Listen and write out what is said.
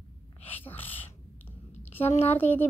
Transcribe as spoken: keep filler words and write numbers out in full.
Arkadaşlar. Gizem neredeydi?